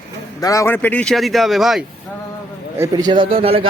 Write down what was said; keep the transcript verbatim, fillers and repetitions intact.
দাঁড়া, ওখানে পেটি ছেড়ে দিতে হবে ভাই। এই পেটি ছেড়ে দাও তো, নাহলে।